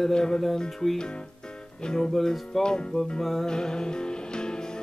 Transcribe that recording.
That ever done tweet, ain't nobody's fault but mine.